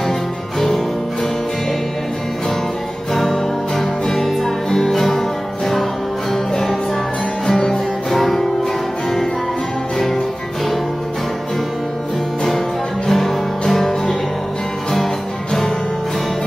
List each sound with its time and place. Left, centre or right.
0.6 s music: centre
3.1 s music: centre
6.3 s music: centre
7.4 s music: left
8.1 s music: centre
13.1 s music: centre